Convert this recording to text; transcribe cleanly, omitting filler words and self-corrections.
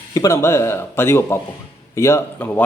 இப்போ நம்ம பதிவை பார்ப்போம். ஐயா, நம்ம.